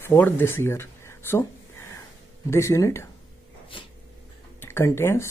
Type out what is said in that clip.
For this year. So this unit contains